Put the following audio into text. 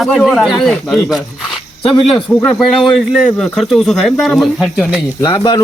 ચમ એટલે છોકરા પૈણા હોય એટલે ખર્ચો ઓછો થાય એમ તારા મને? ખર્ચો નહીં. લાવવાનું.